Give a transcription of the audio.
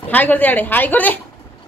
High କରିଦେ ଆଡ଼େ, high କରିଦେ।